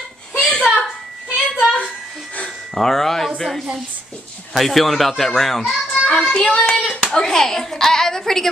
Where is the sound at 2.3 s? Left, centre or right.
Left.